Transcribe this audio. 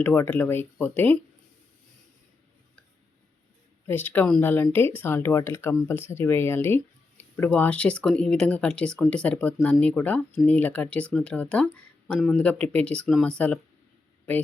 వాటర్లో వేయకపోతే. ఫ్రెష్గా ఉండాలంటే salt water compulsory వేయాలి. ఇప్పుడు వాష్ చేసుకొని ఈ విధంగా కట్ చేసుకుంటే సరిపోతుంది. అన్నీ ఇలా కట్ చేసుకున్న తర్వాత మనం ముందుగా ప్రిపేర్ చేసుకున్న మసాలా పేస్ట్.